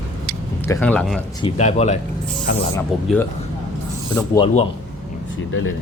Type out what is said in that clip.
แต่ข้างหลังอ่ะฉีดได้เพราะอะไร ข้างหลังอ่ะผมเยอะ ไม่ต้องกลัวร่วง ฉีดได้เลย